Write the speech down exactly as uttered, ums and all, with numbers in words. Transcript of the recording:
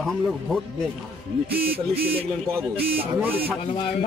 हम लोग वोट देगा। नीतीश से लिख के ले गेलन कबो। रोड खातिर।